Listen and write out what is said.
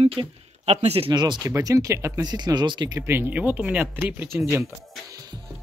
Относительно жесткие ботинки, относительно жесткие крепления. И вот у меня три претендента.